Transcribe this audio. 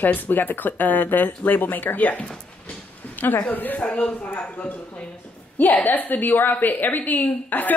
Because we got the label maker. Yeah. Okay. So this I know is going to have to go to the cleaners. Yeah, that's the Dior outfit. Everything, I feel